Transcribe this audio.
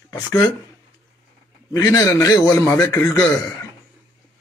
Parce que mixi na naxee walima avec rigueur.